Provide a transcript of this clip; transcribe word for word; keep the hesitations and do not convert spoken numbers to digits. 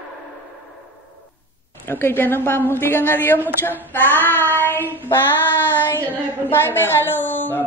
Ok, ya nos vamos. Digan adiós, muchachos. Bye. Bye. Bye, Megalodón.